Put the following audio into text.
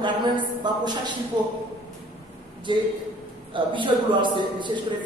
Garments বা পোশাক শিল্প যে বিষয়গুলো আছে, বিশেষ করে।